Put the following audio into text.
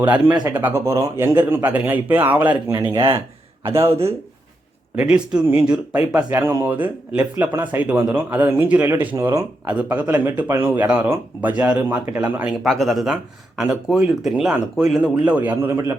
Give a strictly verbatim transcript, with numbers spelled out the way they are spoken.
ஒரு அருமையான சைட்டை பார்க்க போகிறோம். எங்கே இருக்குன்னு பார்க்குறீங்களா? இப்போயும் ஆவலாக இருக்கீங்களா நீங்கள்? அதாவது Red Hills to Minjur bypass இறங்கும் போது லெஃப்ட்டில் போனால் சைட்டு வந்துடும். அதாவது மீஞ்சூர் ரயில்வே ஸ்டேஷன் வரும். அது பக்கத்தில் மேட்டுப்பாளையம் ஒரு இடம் வரும். பஜாரு, மார்க்கெட் எல்லாமே நீங்கள் பார்க்கறது அதுதான். அந்த கோயில் இருக்குது தெரியுங்களா? அந்த கோயிலேருந்து உள்ள ஒரு இரநூறு மீட்டரில்.